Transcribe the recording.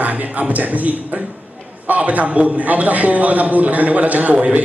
เนี่ยเอามาแจกพิธีเอ้ยเอาไปทำบุญนะ เอาไปทำบุญ เอาไปทำบุญ เราก็นึกว่าเราจะโกยไว้